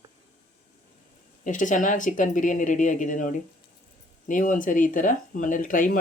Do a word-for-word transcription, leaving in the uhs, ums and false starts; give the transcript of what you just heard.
ಎಷ್ಟು ಚೆನ್ನಾಗಿ ಚಿಕನ್ ಬಿರಿಯಾನಿ ರೆಡಿಯಾಗಿದೆ ನೋಡಿ. ನೀವು ಒಂದ್ಸರಿ ಈ ಥರ ಮನೇಲಿ ಟ್ರೈ ಮಾಡಿ.